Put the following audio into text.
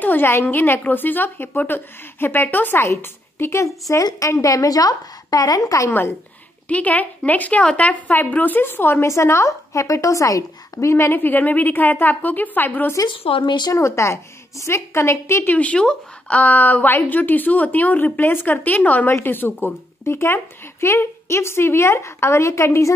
हो जाएंगे, necrosis of hepatocytes, ठीक है, cell and damage of parenchymal, ठीक है। नेक्स्ट क्या होता है, fibrosis formation of hepatocyte. अभी मैंने फिगर में भी दिखाया था आपको कि फाइब्रोसिस फॉर्मेशन होता है जिसमें connective tissue, white जो टिश्यू होती है वो रिप्लेस करती है नॉर्मल टिश्यू को, ठीक है। फिर if severe, अगर ये कंडीशन